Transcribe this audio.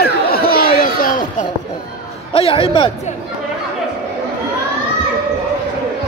يا سارة، هيا عماد.